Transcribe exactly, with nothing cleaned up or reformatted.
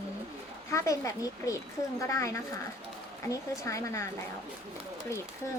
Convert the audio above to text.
ถ้าเป็นแบบนี้กรีดครึ่งก็ได้นะคะ อันนี้คือใช้มานานแล้ว กรีดครึ่ง